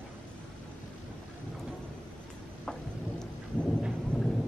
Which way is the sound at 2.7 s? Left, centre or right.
Centre.